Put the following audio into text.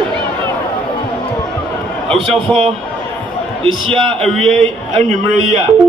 Abusuafoɔ, yɛhyia awie anwummerɛ yi a.